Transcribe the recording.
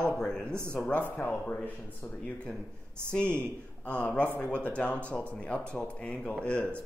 Calibrated. And this is a rough calibration so that you can see roughly what the downtilt and the uptilt angle is.